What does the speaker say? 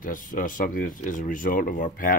That's something that is a result of our patent.